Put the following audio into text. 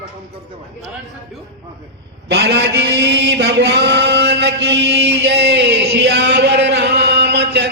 बालाजी भगवान की जय. सियावर रामचंद्र.